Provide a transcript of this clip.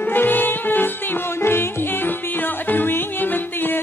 တရင်သိဖို့နေပြီးတော့ အတွင်းရင်မသိတဲ့။